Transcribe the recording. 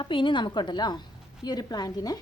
അപ്പോൾ ഇനി നമുക്കുണ്ടല്ലോ ഈ ഒരു പ്ലാന്റിനെ